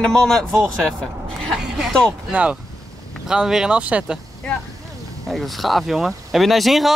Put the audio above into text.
De mannen, volg ze even. Top, nou, we gaan we weer een afzetten. Ja. Kijk, dat is gaaf, jongen. Heb je naar zin gehad?